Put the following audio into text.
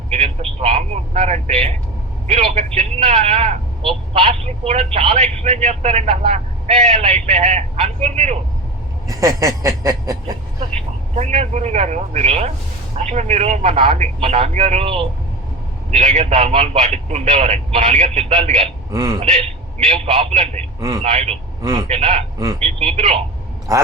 మీరు ఎంత స్ట్రాంగ్ ఉంటున్నారంటే మీరు ఒక చిన్న పాస్టర్ కూడా చాలా ఎక్స్ప్లెయిన్ చేస్తారండి. అలా ఏ లైట్ అనుకోరు మీరు. ఎంత స్పష్టంగా గురువు గారు మీరు అసలు మీరు మా నాన్నగారు ఇలాగే ధర్మాలు పాటిస్తూ ఉండేవారండి. మా నాన్నగారు సిద్ధాంతి గారు. అదే మేము కాపులండి, నాయుడు, ఓకేనా? మీ శూద్రం.